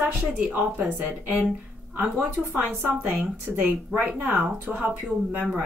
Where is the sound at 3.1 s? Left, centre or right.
Centre.